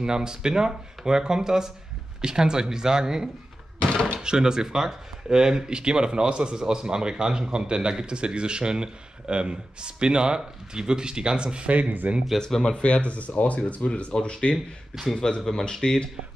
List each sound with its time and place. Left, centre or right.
0.0 s speech: centre
3.9 s door: left
4.2 s a man's voice: centre
12.1 s speech: right
12.4 s speech: centre
12.7 s speech: left
13.7 s speech: left